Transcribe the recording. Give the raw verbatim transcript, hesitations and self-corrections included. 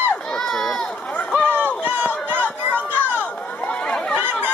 Go, go, go, girl, go!